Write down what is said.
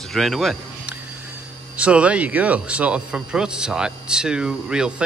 To drain away. So there you go, sort of from prototype to real thing.